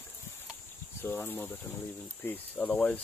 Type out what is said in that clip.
So animal, they can live in peace. Otherwise,